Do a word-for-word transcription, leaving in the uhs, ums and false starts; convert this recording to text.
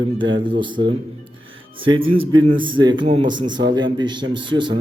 Değerli dostlarım, sevdiğiniz birinin size yakın olmasını sağlayan bir işlem istiyorsanız